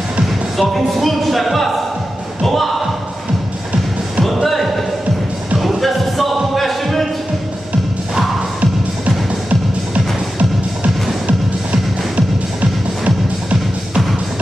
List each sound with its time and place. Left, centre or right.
0.6 s speech: centre
4.2 s music: centre
8.5 s music: right
11.2 s music: right